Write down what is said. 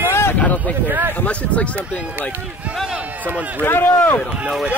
Like, I don't think they're, unless it's like something like someone's really, they don't know it.